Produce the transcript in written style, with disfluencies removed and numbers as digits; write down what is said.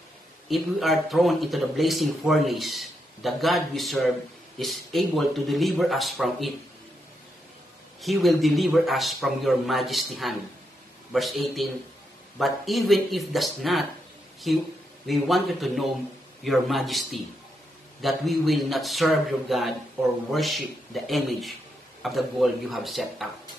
If we are thrown into the blazing furnace, the God we serve is able to deliver us from it. He will deliver us from your majesty hand. Verse 18, but even if does not, we want you to know, your majesty, that we will not serve your God or worship the image of the gold you have set up.